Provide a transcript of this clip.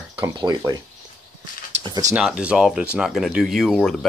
completely. If it's not dissolved, it's not going to do you or the